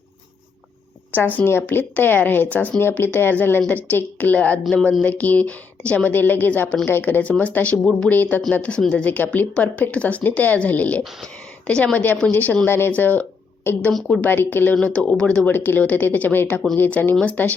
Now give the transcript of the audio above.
चासणी आपली तयार आहे. चासणी आपली तयार झाल्यानंतर चेक केलं अधनंमधनं की त्याच्यामध्ये लगेच आपण काय करायचं, मस्त अशी बुडबुडे येतात ना, तर समजायचं की आपली परफेक्ट चासणी तयार झालेली आहे. त्याच्यामध्ये आपण जे शेंगदाण्याचं एकदम कूट बारीक केलं नव्हतं, ओबडधोबड केलं होतं, ते त्याच्यामध्ये टाकून घ्यायचं आणि मस्त अशी.